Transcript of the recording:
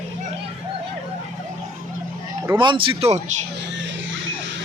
রোমাঞ্চিত হচ্ছি।